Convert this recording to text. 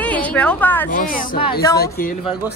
Tipo, é o básico. Nossa, esse daqui ele vai gostar.